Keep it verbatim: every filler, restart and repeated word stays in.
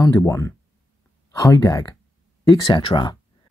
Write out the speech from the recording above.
One, Hideg, et cetera.